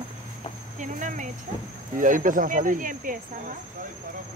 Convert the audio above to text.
Tiene una mecha. Y de ahí empiezan a salir. Y empieza, ¿no?